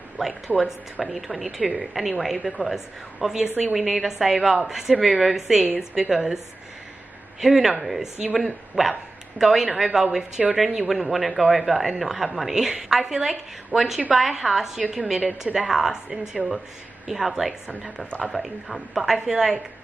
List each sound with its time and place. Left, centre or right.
0.6 s a woman's voice: centre
1.0 s a woman's voice: centre
14.8 s a woman's voice: centre